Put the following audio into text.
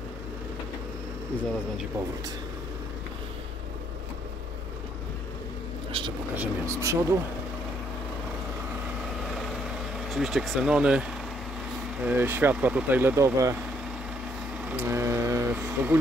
I zaraz będzie powrót. Jeszcze pokażemy ją z przodu. Oczywiście ksenony, światła tutaj LEDowe.